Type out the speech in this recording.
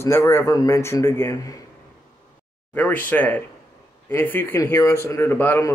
Never ever mentioned again. Very sad. And if you can hear us under the bottom